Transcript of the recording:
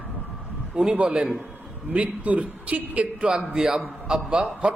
উনি বলেন, মৃত্যুর ঠিক একটু আগ দিয়ে আব্বা হট।